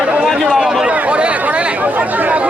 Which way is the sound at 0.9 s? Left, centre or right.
Right.